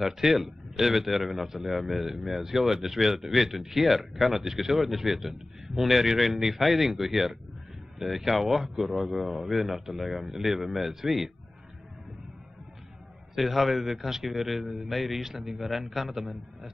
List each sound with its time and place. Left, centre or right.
0.0 s a man's voice: centre
13.4 s a man's voice: centre